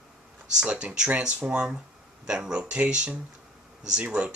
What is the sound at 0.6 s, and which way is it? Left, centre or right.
Speech, centre.